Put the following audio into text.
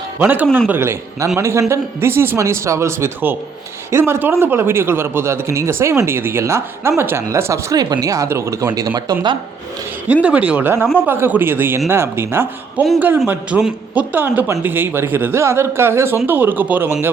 வணக்கம் நண்பர்களே, நான் Manikandan. This is Mani's travels with hope. இது மாதிரி தொடர்ந்து பல வீடியோக்கள் வரப்போது. அதுக்கு நீங்கள் செய்ய வேண்டியது எல்லாம் நம்ம சேனலை சப்ஸ்கிரைப் பண்ணி ஆதரவு கொடுக்க வேண்டியது மட்டும்தான். இந்த வீடியோவில் நம்ம பார்க்கக்கூடியது என்ன அப்படின்னா, பொங்கல் மற்றும் புத்தாண்டு பண்டிகை வருகிறது. அதற்காக சொந்த ஊருக்கு போகிறவங்க.